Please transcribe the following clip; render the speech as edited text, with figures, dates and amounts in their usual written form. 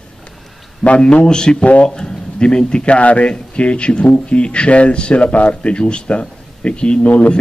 Ma non si può dimenticare che ci fu chi scelse la parte giusta e chi non lo fece.